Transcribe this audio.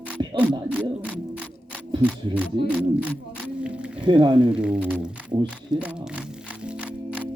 뼈마저 부스러지는 회한으로 오시라.